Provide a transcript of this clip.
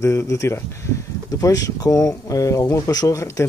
de tirar. Depois, com alguma pachorra,